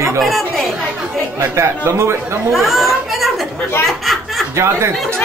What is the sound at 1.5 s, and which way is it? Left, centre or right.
Speech, right.